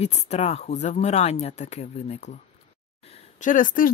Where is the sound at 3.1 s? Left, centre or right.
Left.